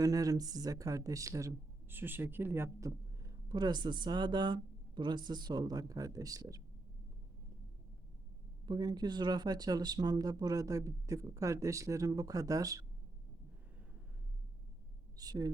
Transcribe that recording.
Dönerim size kardeşlerim. Şu şekil yaptım. Burası sağdan, burası soldan kardeşlerim. Bugünkü zürafa çalışmam da burada bitti kardeşlerim, bu kadar. Şöyle.